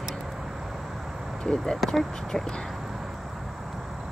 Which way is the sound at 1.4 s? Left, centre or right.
Centre.